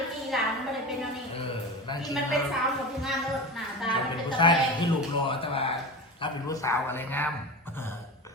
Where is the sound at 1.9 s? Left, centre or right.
Centre.